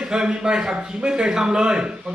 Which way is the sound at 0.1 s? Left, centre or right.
Right.